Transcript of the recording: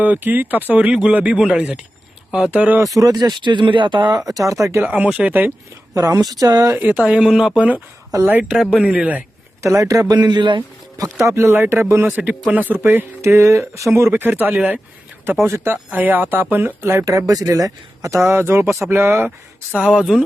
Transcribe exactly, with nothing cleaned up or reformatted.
की कापसावरील गुलाबी बोंडाळीसाठी. अ, तर सुरुवातीच्या स्टेजमध्ये आता चार तारखेला अमावस्या येत आहे, तर अमावस्याच्या येत आहे म्हणून आपण लाईट ट्रॅप बनवलेला आहे. तर लाईट ट्रॅप बनवलेला आहे. फक्त आपल्याला लाईट ट्रॅप बनवण्यासाठी पन्नास रुपये ते शंभर रुपये खर्च आलेला आहे. तर पाहू शकता, हे आता आपण लाईट ट्रॅप बसलेला आहे. आता जवळपास आपल्या सहा वाजून.